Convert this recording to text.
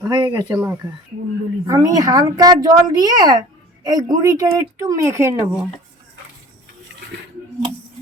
হয়ে গেছে মাখা। আমি হালকা জল দিয়ে এই গুঁড়িটা একটু মেখে নেব।